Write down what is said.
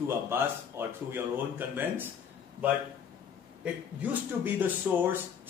Through a bus or through your own conveyance, but it used to be the source.